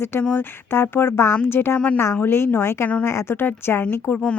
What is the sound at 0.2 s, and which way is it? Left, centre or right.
Speech, left.